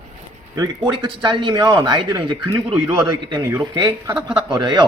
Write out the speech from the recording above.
이렇게 꼬리 끝이 잘리면 아이들은 이제 근육으로 이루어져 있기 때문에 이렇게 파닥파닥 거려요.